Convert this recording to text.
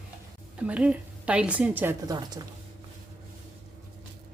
அது மாதிரி டைல்ஸையும் சேர்த்து தொடச்சிருவோம்.